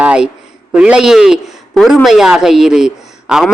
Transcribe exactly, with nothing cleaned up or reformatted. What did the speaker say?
பிள்ளையே, பொறுமையாக இரு.